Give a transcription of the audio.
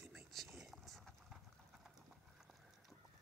My chins.